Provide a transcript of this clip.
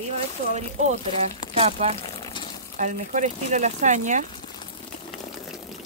Arriba de esto va a venir otra capa al mejor estilo lasaña.